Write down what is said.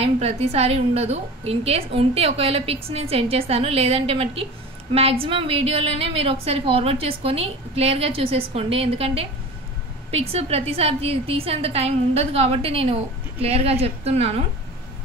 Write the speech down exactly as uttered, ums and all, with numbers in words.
Time ప్రతిసారి ఉండదు. In case ఉంటే ఒకవేళ పిక్స్ నేను సెండ్ చేస్తాను, లేదంటే మనకి మ్యాక్సిమం వీడియోలోనే మీరు ఒకసారి ఫార్వర్డ్ చేసుకొని క్లియర్గా చూసేసుకోండి. ఎందుకంటే పిక్స్ ప్రతిసారి తీసేంత టైం ఉండదు కాబట్టి నేను క్లియర్గా చెప్తున్నాను.